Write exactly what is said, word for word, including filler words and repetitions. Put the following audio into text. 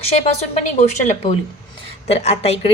अक्षयपासून पण ही गोष्ट लपवली. तर आता इकडे.